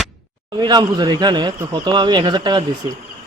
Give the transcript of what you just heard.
আমি রামপূজার এখানে তো প্রথমে আমি 1000 টাকা দিছি।